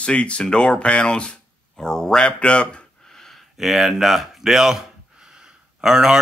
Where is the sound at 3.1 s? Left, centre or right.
Centre.